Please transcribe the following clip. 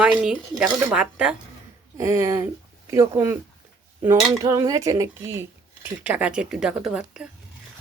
হয়নি। দেখো তো ভাতটা কীরকম নরম টরম হয়েছে না কি ঠিকঠাক আছে, একটু দেখো তো ভাতটা।